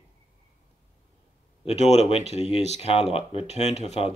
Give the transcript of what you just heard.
The daughter went to the used car lot, returned to her father.